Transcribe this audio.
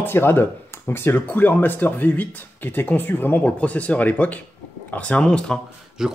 Antirad. Donc c'est le Cooler Master V8 qui était conçu vraiment pour le processeur à l'époque. Alors c'est un monstre, hein. Je